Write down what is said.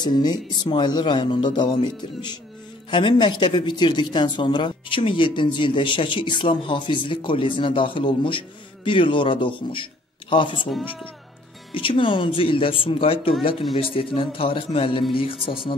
Təhsilini İsmayıllı rayonunda davam etdirmiş. Həmin məktəbi bitirdikdən sonra 2007-ci ildə Şəki İslam Hafizlik Kollecinə daxil olmuş, bir il orada oxumuş, hafiz olmuşdur. 2010-cu ildə Sumqayıt Dövlət Universitetinin tarix müəllimliyi ixtisasına.